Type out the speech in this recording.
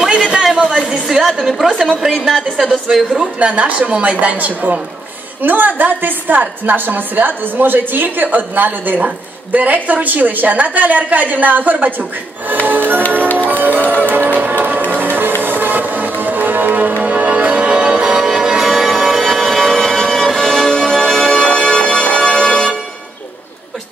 Ми вітаємо вас зі святом і просимо приєднатися до своїх груп на нашому майданчику. Ну а дати старт нашому святу зможе тільки одна людина – директор училища Наталія Аркадівна Горбатюк.